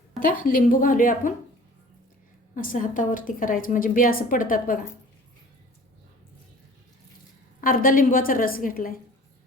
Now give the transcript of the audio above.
आता लिंबू घालूया आपण. असं हातावरती करायचं म्हणजे बी असं पडतात बघा. अर्धा लिंबाचा रस घेतलाय.